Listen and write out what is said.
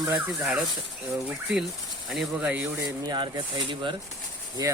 जांभळाची झाडं उगतील. आणि बघा, एवढे मी अर्ध्या थैलीभर हे.